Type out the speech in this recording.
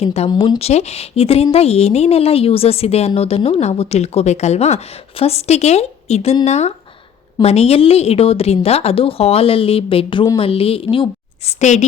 ಮುಂಚೆ ಇದರಿಂದ ಏನೇನೆಲ್ಲ ಯೂಸಸ್ ಇದೆ ಅನ್ನೋದನ್ನು ನಾವು ತಿಳ್ಕೊಬೇಕಲ್ವಾ? ಫಸ್ಟಿಗೆ ಇದನ್ನು ಮನೆಯಲ್ಲಿ ಇಡೋದ್ರಿಂದ, ಅದು ಹಾಲಲ್ಲಿ, ಬೆಡ್ರೂಮಲ್ಲಿ ನೀವು ಸ್ಟಡಿ.